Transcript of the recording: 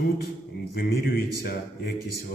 Тут вимірюється якість.